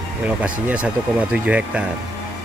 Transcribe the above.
Ini lokasinya 1,7 hektar.